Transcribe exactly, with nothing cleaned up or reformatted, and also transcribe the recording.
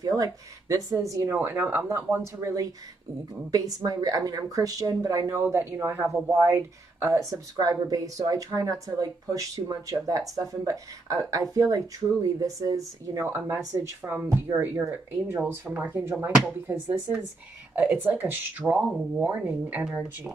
Feel like this is, you know, and I'm not one to really base my, I mean, I'm Christian, but I know that, you know, I have a wide uh, subscriber base, so I try not to like push too much of that stuff in, but I, I feel like truly this is, you know, a message from your, your angels, from Archangel Michael, because this is, uh, it's like a strong warning energy.